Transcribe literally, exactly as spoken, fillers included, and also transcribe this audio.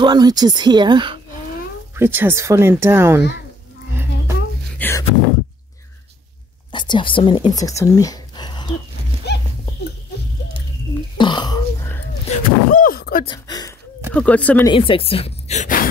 One which is here, which has fallen down. I still have so many insects on me. Oh, oh God. Oh God, so many insects.